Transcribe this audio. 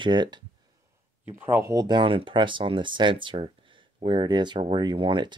It, you probably hold down and press on the sensor where it is or where you want it to.